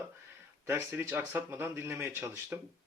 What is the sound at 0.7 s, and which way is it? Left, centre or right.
Speech, right.